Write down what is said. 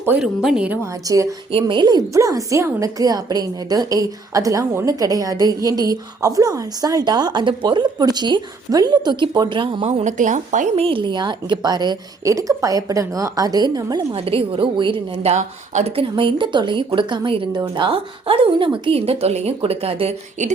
போய் ரொம்ப நேரம் ஆச்சு, என் மேலே இவ்வளோ ஆசையா உனக்கு அப்படின்னது. ஏய் அதெல்லாம் ஒன்றும் கிடையாது. ஏண்டி அவ்வளோ அசால்ட்டா அந்த பொருளை பிடிச்சி வெளில தூக்கி போடுறான். அம்மா உனக்கெல்லாம் பயமே இல்லையா? இங்கே பாரு, எதுக்கு பயப்படணும்? அது நம்மள மாதிரி ஒரு உயிரினம்தான். அதுக்கு நம்ம எந்த தொல்லையும் கொடுக்காம இருந்தோம்னா அதுவும் நமக்கு எந்த தொல்லையும் கொடுக்காது. இது.